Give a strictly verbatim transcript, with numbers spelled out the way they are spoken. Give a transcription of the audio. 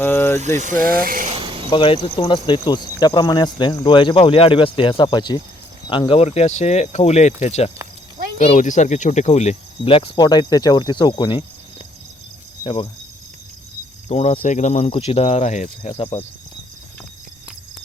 जसं बगळ्याचं तोंड असतंय तोच त्याप्रमाणे असते. डोळ्याची बाहुली आडवी असते ह्या सापाची. अंगावरती असे खवले आहेत ह्याच्या, करवतीसारखे छोटे खवले, ब्लॅक स्पॉट आहेत त्याच्यावरती चौकोनी. हे बघा, तोंड असं एकदम अंकुचीदार आहे ह्या सापाचं.